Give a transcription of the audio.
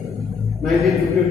1950.